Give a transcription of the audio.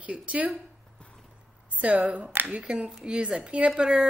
Cute too. So you can use a peanut butter.